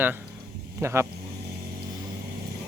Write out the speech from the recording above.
นะครับ